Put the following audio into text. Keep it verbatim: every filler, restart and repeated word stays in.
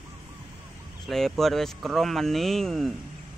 Slebor wis krom mening.